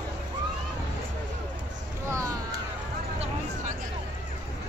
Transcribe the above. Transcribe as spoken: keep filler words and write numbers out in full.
うわー、ドーンと。